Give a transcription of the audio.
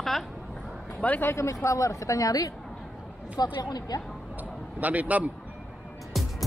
Hah? Balik lagi ke Mix Flower. Kita nyari sesuatu yang unik ya. Ketan hitam.